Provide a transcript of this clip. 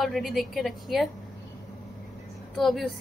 Already देख के रखी है, तो अभी।